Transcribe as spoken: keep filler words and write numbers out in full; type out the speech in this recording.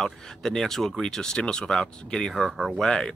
that Nancy will agree to stimulus without getting her her way.